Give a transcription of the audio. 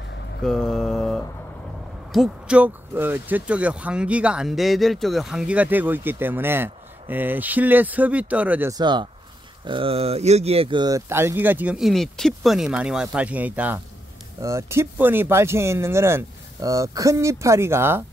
그 북쪽 저쪽에 환기가 안 돼야 될 쪽에 환기가 되고 있기 때문에 실내 습이 떨어져서 여기에 그 딸기가 지금 이미 팁번이 많이 발생해 있다. 팁번이 발생해 있는 거는 큰 이파리가.